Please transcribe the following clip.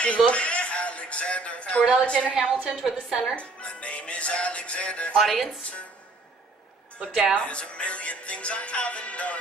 You look toward Alexander Hamilton, toward the center. My name is Alexander. Audience, look down. There's a million things I haven't done.